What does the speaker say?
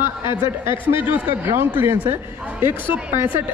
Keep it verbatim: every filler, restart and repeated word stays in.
F Z x में जो इसका ग्राउंड क्लियरेंस है एक सौ पैंसठ।